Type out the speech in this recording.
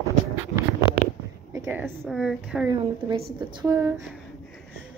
Okay, so carry on with the rest of the tour.